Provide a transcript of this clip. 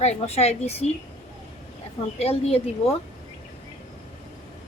বসায় দিছি, এখন তেল দিয়ে দিব।